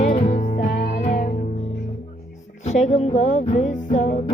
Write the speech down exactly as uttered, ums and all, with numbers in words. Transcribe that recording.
Jeruzalem. Strzegą go wysoko.